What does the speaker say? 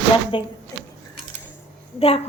দেখ দেখ দেখো।